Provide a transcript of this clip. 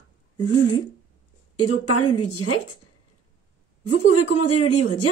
Lulu, et donc par Lulu direct. Vous pouvez commander le livre